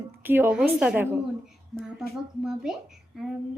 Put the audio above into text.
কি অবস্থা দেখো। মা বাবা ঘুমাবে আর আমরা।